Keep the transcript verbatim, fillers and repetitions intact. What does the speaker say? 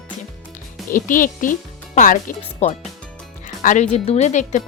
এটি একটি parking spot. আর ওই যে দূরে দেখতে।